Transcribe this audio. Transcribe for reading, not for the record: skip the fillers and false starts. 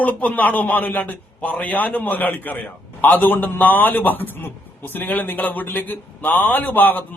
ഉളുപ്പൊന്നാണോ മാനോ ഇല്ലാണ്ട് പറയാനും മുതലാളിക്കറിയാം. അതുകൊണ്ട് നാല് ഭാഗത്തുനിന്നും മുസ്ലിങ്ങളെ നിങ്ങളെ വീട്ടിലേക്ക് നാല് ഭാഗത്തു.